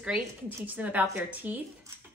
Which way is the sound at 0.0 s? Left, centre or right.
Centre.